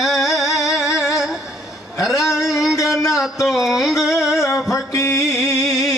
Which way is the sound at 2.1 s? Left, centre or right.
Left.